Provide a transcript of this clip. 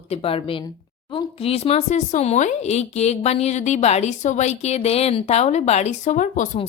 করতে পারবেন। এবং ক্রিসমাসের সময় এই কেক বানিয়ে যদি বাড়ির সবাইকে দেন, তাহলে বাড়ির সবার প্রশংসা।